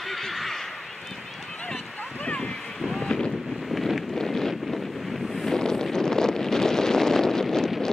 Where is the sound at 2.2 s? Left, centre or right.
Left.